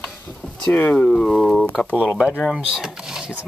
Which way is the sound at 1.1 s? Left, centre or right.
Centre.